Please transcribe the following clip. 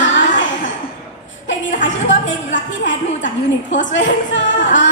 เพลงนี้นะคะชื่อว่าเพลงรักที่แท้ทรูจาก unit Close Friend ค่ะ